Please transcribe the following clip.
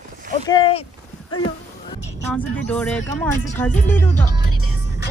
ཨོ་ཁེ། ཨ་ཡོ། ང་ཚོ་འདི་འགྲོ་རེད། སྐར་མ་ང་ཚོ་ག་ཚོད་སླེབས་འདུག་ད།